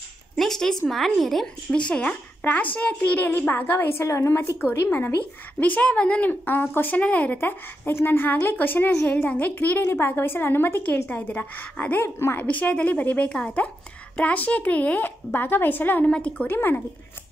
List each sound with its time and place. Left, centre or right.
0.4 s speech: centre
6.4 s speech: left
9.8 s a woman's voice: left
16.1 s a woman's voice: centre
16.4 s a woman's voice: left